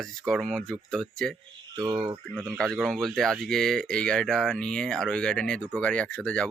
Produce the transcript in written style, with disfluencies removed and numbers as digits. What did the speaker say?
কাজকর্ম যুক্ত হচ্ছে। তো নতুন কাজকর্ম বলতে আজকে এই গাড়িটা নিয়ে আর ওই গাড়িটা নিয়ে দুটো গাড়ি একসাথে যাব।